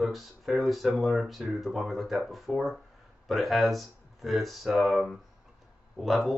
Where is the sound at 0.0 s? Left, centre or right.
Centre.